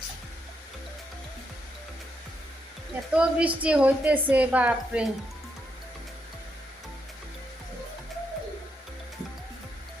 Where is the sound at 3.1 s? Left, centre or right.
Centre.